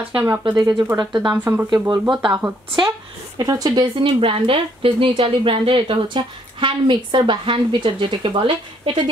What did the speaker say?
আজকে আমি আপনাদেরকে যে প্রোডাক্টের দাম সম্পর্কে বলবো তা হচ্ছে, এটা হচ্ছে ডেজনি ব্র্যান্ডের, ডেজনি ইটালি ব্র্যান্ডের। এটা হচ্ছে হ্যান্ড মিক্সার বা হ্যান্ড বিটার যেটাকে বলে। এটা দিয়ে